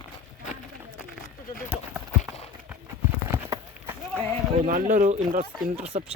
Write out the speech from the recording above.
ഓ, നല്ലൊരു ഇന്റർസെപ്ഷൻ.